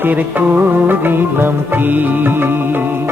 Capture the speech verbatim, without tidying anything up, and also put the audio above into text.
করিলাম কি?